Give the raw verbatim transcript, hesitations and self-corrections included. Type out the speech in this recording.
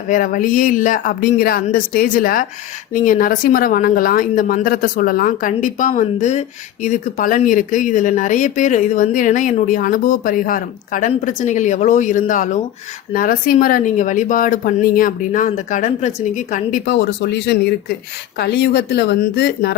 வேறு வழியே இல்லை அப்படிங்கிற அந்த ஸ்டேஜில் நீங்கள் நரசிம்மரை வணங்கலாம், இந்த மந்திரத்தை சொல்லலாம். கண்டிப்பாக வந்து இதுக்கு பலன் இருக்குது. இதில் நிறைய பேர், இது வந்து என்னென்னா என்னுடைய அனுபவ பரிகாரம். கடன் பிரச்சனைகள் எவ்வளோ இருந்தாலும் நரசிம்மரை நீங்கள் வழிபாடு பண்ணீங்க அப்படின்னா அந்த கடன் பிரச்சனைக்கு கண்டிப்பாக ஒரு சொல்யூஷன் இருக்குது. கலியுகத்தில் வந்து நர